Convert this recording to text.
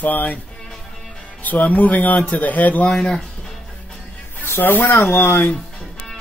Fine. So I'm moving on to the headliner. So I went online.